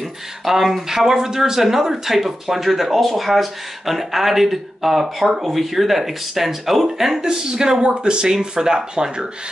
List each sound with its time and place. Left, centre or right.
0.5 s speech: centre
7.2 s speech: right
7.8 s speech: right